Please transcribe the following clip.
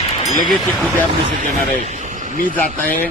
लगेच एक उद्या मेसेज येणार आहे, मी जात आहे.